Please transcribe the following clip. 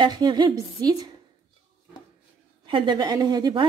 الأخير غير بالزيت. بحال دابا أنا هذه.